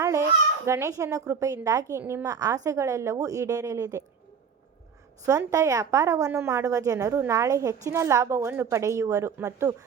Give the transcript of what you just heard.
ನಾಳೆ ಗಣೇಶನ ಕೃಪೆಯಿಂದಾಗಿ ನಿಮ್ಮ ಆಸೆಗಳೆಲ್ಲವೂ ಈಡೇರಲಿದೆ. ಸ್ವಂತ ವ್ಯಾಪಾರವನ್ನು ಮಾಡುವ ಜನರು ನಾಳೆ ಹೆಚ್ಚಿನ ಲಾಭವನ್ನು ಪಡೆಯುವರು ಮತ್ತು.